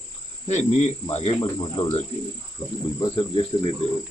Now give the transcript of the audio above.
नाही, मी मागे मग म्हटलं होतं की शेवटी भुजबळ साहेब ज्येष्ठ नेते आहेत.